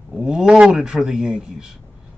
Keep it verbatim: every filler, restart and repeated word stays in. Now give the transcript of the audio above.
Loaded for the Yankees.